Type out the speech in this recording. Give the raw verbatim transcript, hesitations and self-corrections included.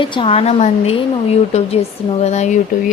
చాలా మంది నువ్వు యూట్యూబ్ చేస్తున్నావు కదా, యూట్యూబ్.